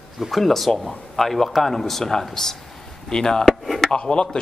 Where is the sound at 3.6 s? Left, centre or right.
Centre.